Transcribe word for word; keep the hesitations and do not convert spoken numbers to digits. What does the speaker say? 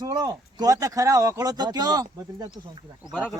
છોડો. કયો તો ખરા, ઓકળો તો કયો. ભત્રીજા, તું શાંતિ રાખ. ઉભા રહો.